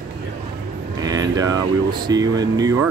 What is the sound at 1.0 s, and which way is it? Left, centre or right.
Speech, centre.